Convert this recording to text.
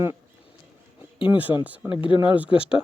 Emissions, মানে green house গ্যাসটা।